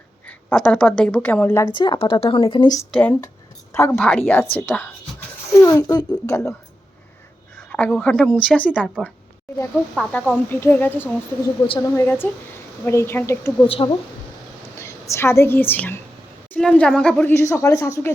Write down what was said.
পাতার পর দেখবো কেমন লাগছে। আপাতত এখন এখানে স্ট্যান্ড থাক, ভারী আছে এটা। ওই ওই ওই গেল। আগে ওখানটা মুছে আসি, তারপর। দেখো পাতা কমপ্লিট হয়ে গেছে, সমস্ত কিছু গোছানো হয়ে গেছে। এবার এইখানটা একটু গোছাবো। ছাদে গিয়েছিলাম জামা কাপড় কিছু সকালে শাশুকে।